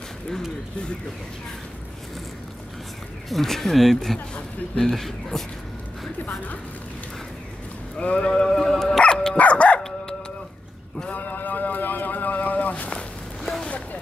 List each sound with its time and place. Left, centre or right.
3.3 s speech: centre
8.0 s speech: left
8.5 s dog: centre
9.0 s dog: left
9.4 s dog: left
9.8 s dog: centre
11.1 s a sound: left